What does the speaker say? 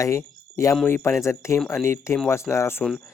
आहे. यामुळे पाण्याचा थेंब आणि थेंब वाचणार असून.